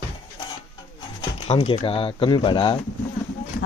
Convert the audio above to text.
थांब के का कमी पडा.